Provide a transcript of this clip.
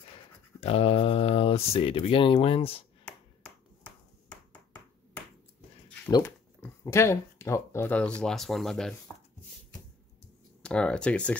Let's see. Did we get any wins? Nope. Okay. Oh, I thought that was the last one. My bad. All right, ticket 6.